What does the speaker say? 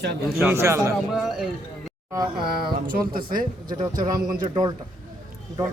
ইনশাআল্লাহ। আমরা চলতেছে, যেটা হচ্ছে রামগঞ্জের ডলটা।